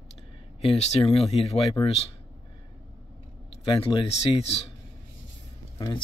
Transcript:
Heated steering wheel, heated wipers, ventilated seats. All right,